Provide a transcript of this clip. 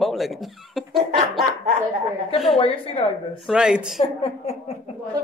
Bow-legged. Clifford, why your feet are like this? Right.